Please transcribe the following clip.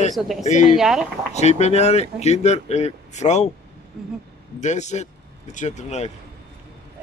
So 7 Jahre? 7 Jahre, Kinder, Frau, 10, 14.